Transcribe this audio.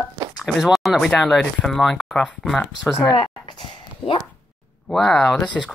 It was one that we downloaded from Minecraft Maps, wasn't it? Correct. Yep. Wow, this is